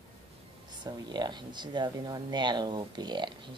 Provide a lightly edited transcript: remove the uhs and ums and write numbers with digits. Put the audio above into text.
So yeah, he's loving on that a little bit.